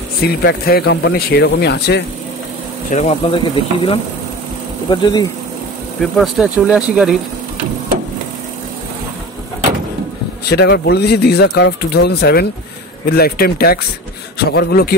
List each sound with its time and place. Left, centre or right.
0.2 s speech: left
2.9 s speech: left
6.1 s speech: centre
10.5 s a man's voice: left